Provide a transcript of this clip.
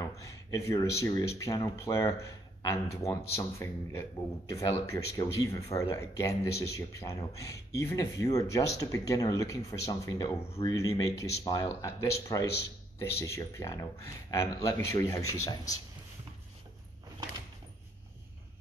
If you're a serious piano player and want something that will develop your skills even further, again, this is your piano. Even if you are just a beginner looking for something that will really make you smile at this price, this is your piano. Let me show you how she sounds.